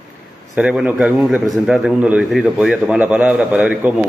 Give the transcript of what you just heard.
Sería bueno que algún representante de uno de los distritos podía tomar la palabra para ver cómo.